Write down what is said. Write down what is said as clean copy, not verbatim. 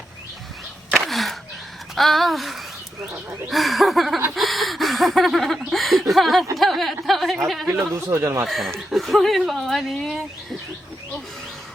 হাতটা ব্যথা হয়ে 7 কিলো 200 ওজন মাঝখানে। ওরে বাবা রে।